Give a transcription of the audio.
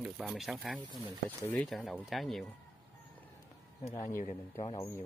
Được 36 tháng mình sẽ xử lý cho nó đậu trái nhiều, nó ra nhiều thì mình cho đậu nhiều.